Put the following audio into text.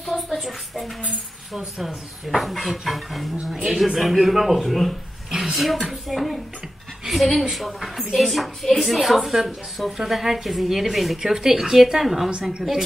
Sos da çok istemiyorum. Sos da az istiyorsun. Peki bakalım o zaman. Ece, benim yerime mi oturuyor? Yok, bu senin. Seninmiş baba. Bizim sofrada herkesin yeri belli. Köfte iki yeter mi? Ama sen köfte